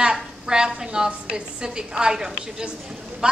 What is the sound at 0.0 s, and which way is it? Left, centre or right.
A woman's voice, centre.